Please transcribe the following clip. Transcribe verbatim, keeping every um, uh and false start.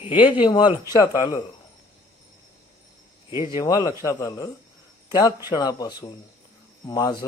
हे जेव्हा लक्षात आलं हे जेव्हा लक्षात आलं त्या क्षणापासून माझं.